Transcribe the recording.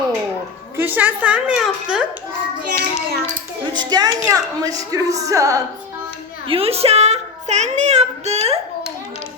Kürşat, sen ne yaptın? Üçgen yaptım. Üçgen yapmış Kürşat. Yuşa, sen ne yaptın?